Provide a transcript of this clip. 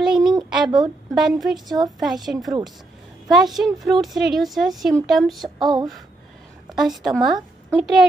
Explaining about benefits of passion fruits. Passion fruits reduces symptoms of asthma. It